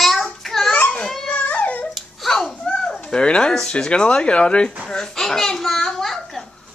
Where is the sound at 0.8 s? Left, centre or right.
Left.